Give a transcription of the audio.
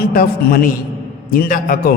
Of money in the account.